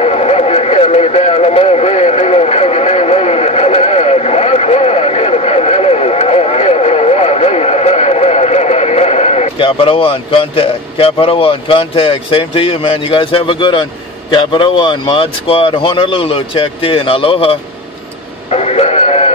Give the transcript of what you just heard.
Just carry me down them old bed, they gonna take it their way to coming out. My squad, hello, on Capital One, raise the 5, 5, 5, 5. Capital One, contact. Capital One, contact. Same to you, man. You guys have a good one. Capital One, Mod Squad, Honolulu, checked in. Aloha.